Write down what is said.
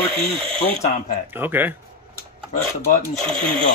Working proton pack. Okay. Press the button, she's gonna go.